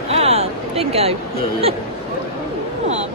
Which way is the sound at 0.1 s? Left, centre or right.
Centre.